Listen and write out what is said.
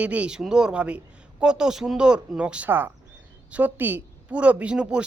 দিয়ে সুন্দরভাবে কত সুন্দর নকশা। সত্যি পুরো বিষ্ণুপুর।